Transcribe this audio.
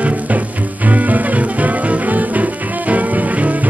(no speech)